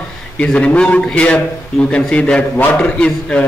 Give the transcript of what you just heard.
is removed. Here you can see that water is